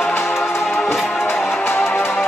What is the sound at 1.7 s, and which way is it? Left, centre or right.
Music, left.